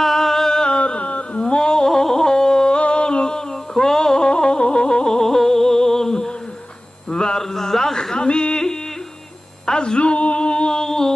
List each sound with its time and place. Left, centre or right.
0.0 s music: centre
0.5 s music: left
0.7 s music: left; by 4.3 s centre
4.3 s music: left
5.0 s music: centre
7.2 s a sound: centre
9.8 s a sound: left
10.5 s music: left